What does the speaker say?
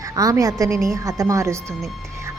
ఆమె అతనిని హతమారుస్తుంది.